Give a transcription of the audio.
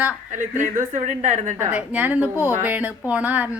അല്ല, ഇത്രയും ദിവസം ഇവിടെ ഉണ്ടായിരുന്നു. അതെ, ഞാനിന്ന് പോവേണ്. പോണ കാരണം.